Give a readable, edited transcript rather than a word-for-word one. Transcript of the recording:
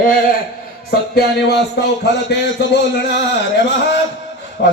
सत्य आणि वास्तव खरं तेच बोलणार. हे बघ.